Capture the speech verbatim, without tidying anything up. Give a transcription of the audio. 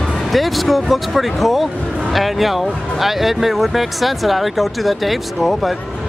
Dave School looks pretty cool, and you know, I, it, may, it would make sense that I would go to the Dave School, but.